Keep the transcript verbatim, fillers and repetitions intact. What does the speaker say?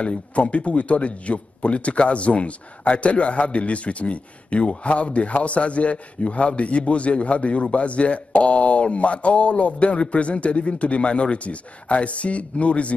From people with all the geopolitical zones. I tell you, I have the list with me. You have the Hausas here, you have the Igbos here, you have the Yorubas here, all man, all of them represented, even to the minorities. I see no reason.